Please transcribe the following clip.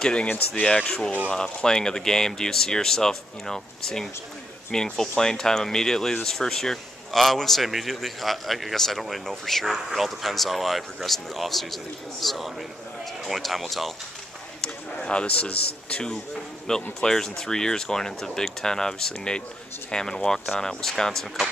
Getting into the actual playing of the game, do you see yourself, seeing meaningful playing time immediately this first year? I wouldn't say immediately. I guess I don't really know for sure. It all depends how I progress in the off season. So, I mean, only time will tell. This is two Milton players in 3 years going into the Big Ten. Obviously, Nate Hammond walked on at Wisconsin a couple